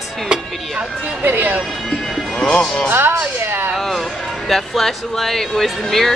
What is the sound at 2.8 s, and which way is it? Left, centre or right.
Speech, right.